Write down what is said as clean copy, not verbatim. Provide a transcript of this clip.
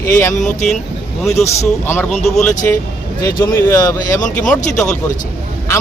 এই আমি মতিন ভূমিদস্যু, আমার বন্ধু বলেছে যে জমি এমনকি মসজিদ দখল করেছে।